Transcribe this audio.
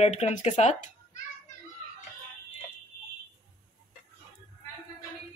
Bread crumbs के साथ।